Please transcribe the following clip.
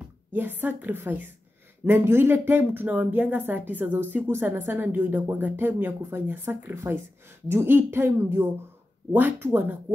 ya sacrifice. Na ndio ile time tunawambianga saa 9 za usiku sana sana ndio inakuanga time ya kufanya sacrifice. Juu hii time ndio watu wanakuwa.